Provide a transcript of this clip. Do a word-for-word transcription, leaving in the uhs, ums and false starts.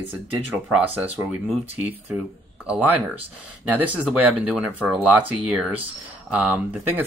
It's a digital process where we move teeth through aligners. Now, this is the way I've been doing it for lots of years. Um, the thing that's